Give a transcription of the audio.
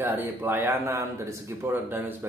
Dari pelayanan, dari segi produk dan lain sebagainya.